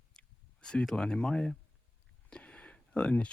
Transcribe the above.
Світла немає, але нічого.